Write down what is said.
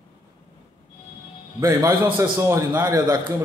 Bem, mais uma sessão ordinária da Câmara.